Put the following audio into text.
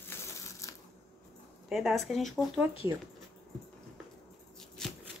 Pedaço que a gente cortou aqui, ó.